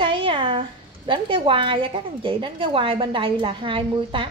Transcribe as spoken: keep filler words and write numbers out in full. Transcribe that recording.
Cái đến cái quai các anh chị, đến cái quai bên đây là hai mươi tám.